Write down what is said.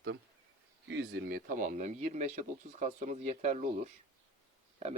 120'ye tamamlıyorum. 25 ya da 30 kassanız yeterli olur. Hemen.